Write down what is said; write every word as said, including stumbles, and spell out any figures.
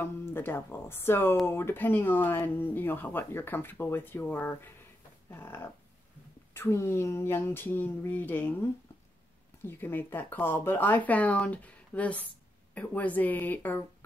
The Devil. So depending on, you know, how, what you're comfortable with your uh, tween, young teen reading, you can make that call. But I found this, it was a, a